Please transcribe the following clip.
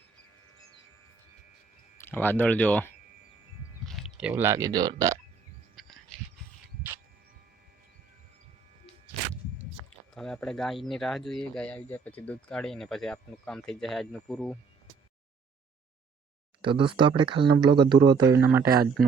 વાદળ જો કેવું લાગે જોરદાર. હવે આપણે ગાયની રાહ જોઈએ, ગાય આવી જાય પછી દૂધ કાઢીને પછી આપણું કામ થઈ જાય આજનું પૂરું. તો દોસ્તો, આપણે કાલનો બ્લોગ અધૂરો હતો એના માટે આજનું.